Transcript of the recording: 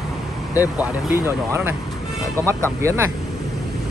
Đây một quả đèn bi nhỏ nhỏ đó này. Đấy, có mắt cảm biến này.